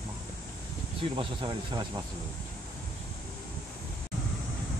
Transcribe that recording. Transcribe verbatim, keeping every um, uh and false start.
次の場所探し探します。